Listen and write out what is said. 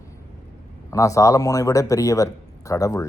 ஆனால் சாலமோனை விட பெரியவர் கடவுள்.